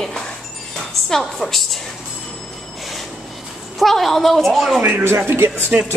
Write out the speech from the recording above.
Smell it first. Probably all know it's. All elevators have to get the sniff.